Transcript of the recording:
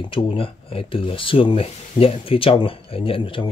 Chu nhá. Đấy, từ xương này, nhện phía trong này, đấy, nhện ở trong.